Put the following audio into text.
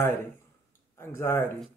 Anxiety.